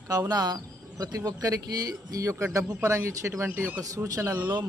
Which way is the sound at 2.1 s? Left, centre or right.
Right.